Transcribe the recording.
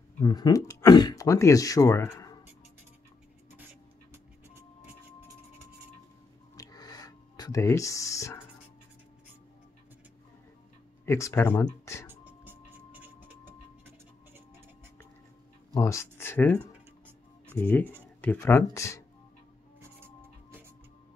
One thing is sure. Today's experiment must be different.